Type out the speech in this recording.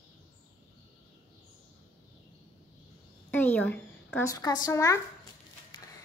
Aí, ó. Classificação A.